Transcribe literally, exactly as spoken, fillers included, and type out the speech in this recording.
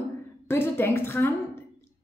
Bitte denkt dran,